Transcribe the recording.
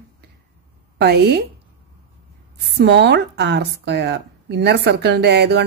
Pi small r square. Inner സർക്കിളിന്റെ ആയതുകൊണ്ട്.